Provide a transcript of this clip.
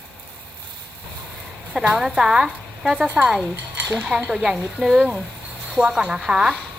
เสร็จแล้วนะจ๊ะ เราจะใส่กุ้งแห้งตัวใหญ่นิดนึงคั่วก่อนนะคะ